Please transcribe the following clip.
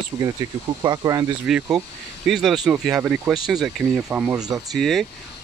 We're going to take a quick walk around this vehicle. Please let us know if you have any questions at canadianfarmmotors.ca.